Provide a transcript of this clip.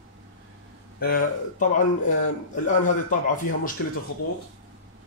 طبعا الآن هذه الطابعة فيها مشكلة الخطوط.